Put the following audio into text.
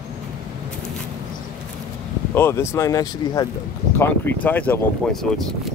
Oh, this line actually had concrete ties at one point, so it's